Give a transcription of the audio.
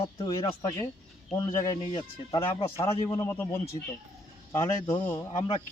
সত্ত্বেও এই রাস্তাকে অন্য জায়গায় নিয়ে যাচ্ছে, তাহলে আমরা সারা জীবনের মতো বঞ্চিত। তাহলে ধরো আমরা।